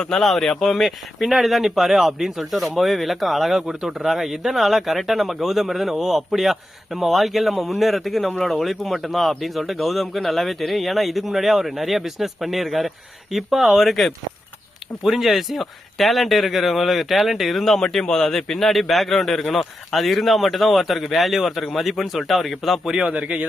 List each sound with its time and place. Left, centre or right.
0.0 s speech: centre
23.0 s speech: right